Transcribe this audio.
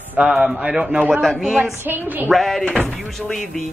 I don't know what that means. Changing. Red is usually the